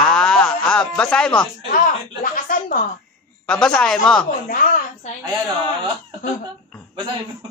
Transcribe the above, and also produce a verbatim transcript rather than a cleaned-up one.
Ah, ah, basahin mo. Oh, lakasan mo. Pabasahin mo. Muna. Ayan o. Basahin mo.